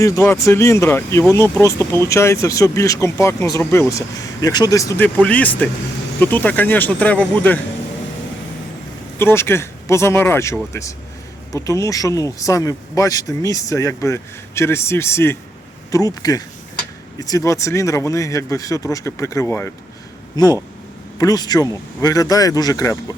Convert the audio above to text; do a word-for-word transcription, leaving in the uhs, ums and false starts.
Ці два циліндра, і воно просто виходить все більш компактно зробилося. Якщо десь туди полізти, то тут, звісно, треба буде трошки позаморачуватись. Тому що, ну, самі бачите, місця якби через ці всі трубки і ці два циліндра, вони якби все трошки прикривають. Но плюс в чому? Виглядає дуже крепко.